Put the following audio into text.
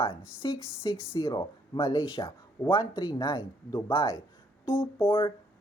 660 Malaysia, 139 Dubai, 24.